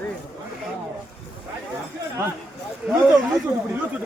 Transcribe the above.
Loose விட்டு.